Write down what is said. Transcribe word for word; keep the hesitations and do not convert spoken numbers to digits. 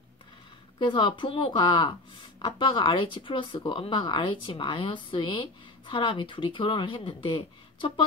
그래서 부모가 아빠가 RH 플러스고 엄마가 RH 마이너스인 사람이 둘이 결혼을 했는데 첫 번째.